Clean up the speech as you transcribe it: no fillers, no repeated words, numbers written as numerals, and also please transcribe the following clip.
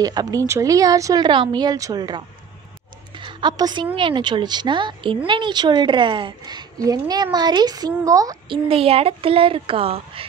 அப்படின்னு சொல்லி யார் சொல்கிறா? முயல் சொல்கிறான். அப்போ சிங்கம் என்ன சொல்லுச்சுன்னா, என்ன நீ சொல்கிற, என்னைய மாதிரி சிங்கம் இந்த இடத்துல இருக்கா?